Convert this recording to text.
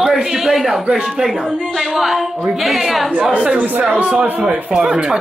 Grace, you play now. Grace, you play now. Play what? Yeah. I say we sit outside for like 5 minutes.